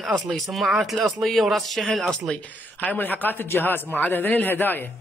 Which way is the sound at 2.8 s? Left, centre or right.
Left.